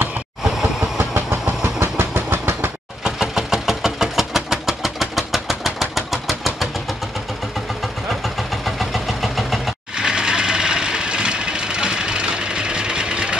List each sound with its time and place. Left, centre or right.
0.4 s train: centre
1.6 s vehicle: right
2.3 s train: right
3.0 s vehicle: centre
8.1 s vehicle: centre
9.9 s sewing machine: centre